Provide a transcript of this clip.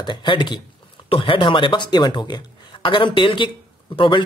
हैं हेड की, तो हेड हमारे पास इवेंट हो गया। अगर हम टेल की प्रोबेबिलिटी